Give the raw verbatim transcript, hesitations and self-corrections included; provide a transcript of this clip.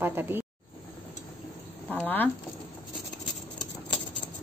Apa tadi? Salah.